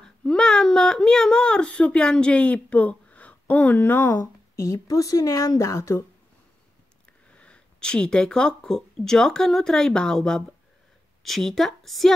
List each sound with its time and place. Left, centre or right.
0.2 s speech: centre; by 4.1 s left
4.1 s speech: left
7.2 s a woman's voice: centre